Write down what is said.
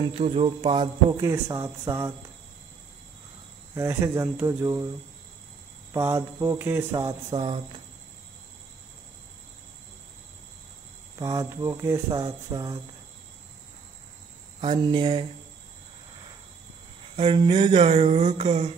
जंतु जो पादपों के साथ साथ, ऐसे जंतु जो पादपों के साथ साथ, पादपों के साथ साथ अन्य जानवरों का।